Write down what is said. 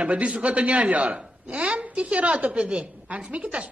Απαντήσω εγώ την άλλη ώρα. Τυχερό το παιδί. Αν μη κοιτάς.